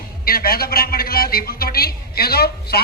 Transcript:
ఈయన పేద బ్రాహ్మడు కదా, దీపంతో ఏదో.